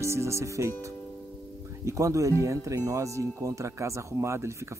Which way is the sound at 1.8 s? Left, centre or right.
Right.